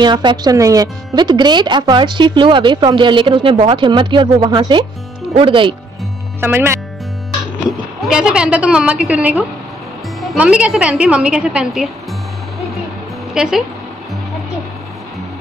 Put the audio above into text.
है, अफेक्शन नहीं है। With great effort she flew away from there, लेकिन उसने बहुत हिम्मत की और वो वहां से उड़ गई। समझ में आया? कैसे पहनता तुम मम्मा की चुन्नी को? मम्मी कैसे पहनती है? मम्मी कैसे पहनती है? कैसे?